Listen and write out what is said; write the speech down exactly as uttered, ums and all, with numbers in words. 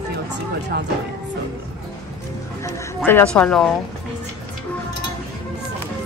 没有机会穿到这种颜色的。在家穿喽。